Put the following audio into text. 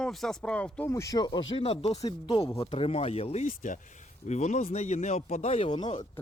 Вся справа в тому, що ожина досить довго тримає листя, і воно з неї не опадає, воно.